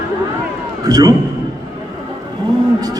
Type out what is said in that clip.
그죠? 아, 진짜.